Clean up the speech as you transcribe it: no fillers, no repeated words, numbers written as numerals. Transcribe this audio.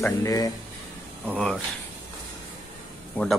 Sunday और वो।